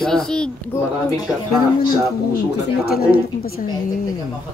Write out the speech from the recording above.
Si Goku. Maraming katha sa puso ng Kasi may kailangan tao. akong basahin.